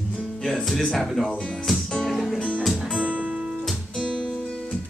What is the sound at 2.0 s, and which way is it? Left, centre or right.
Music, centre.